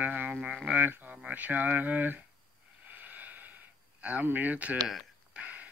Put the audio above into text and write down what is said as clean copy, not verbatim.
All my life, all my childhood. I'm used to it.